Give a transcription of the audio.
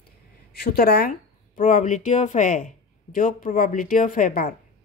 সুতরাং probability of এ যোগ probability of A bar.